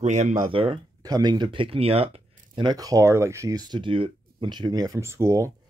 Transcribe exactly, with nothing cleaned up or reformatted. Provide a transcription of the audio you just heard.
Grandmother coming to pick me up in a car like she used to do when she picked me up from school.